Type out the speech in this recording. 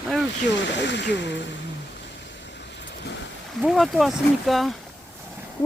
아이고 귀여워, 아이고 귀여워. 뭐가 또 왔습니까?